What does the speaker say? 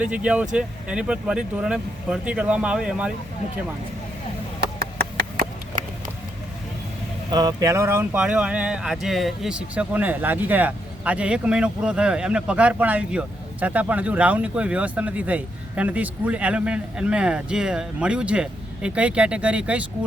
જગ્યાઓ છે એની પર ત્વરિત ધોરણે ભરતી કરવામાં આવે એ અમારી મુખ્ય માંગ છે. પહેલો રાઉન્ડ પાડ્યો અને આજે એ શિક્ષકોને લાગી ગયા. આજે એક મહિનો પૂરો થયો, એમને પગાર પણ આવી ગયો, છતાં પણ હજુ રાઉન્ડની કોઈ વ્યવસ્થા નથી થઈ કે નથી સ્કૂલ એલોટમેન્ટ એમને જે મળ્યું છે એ કઈ કેટેગરી, કઈ સ્કૂલ.